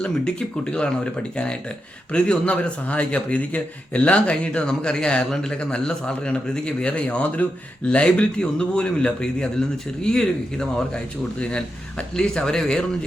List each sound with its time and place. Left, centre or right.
0.0 s speech: centre
2.1 s speech: left